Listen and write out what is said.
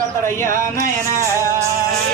అయ్యా నాయనా.